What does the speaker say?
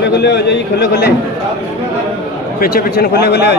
खुले हो जाइए, खुले खुले, पीछे पीछे खुले खुले।